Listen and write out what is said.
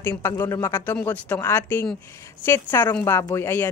Ating paglunod, mga katumgods, itong ating sitsarong baboy. Ayan.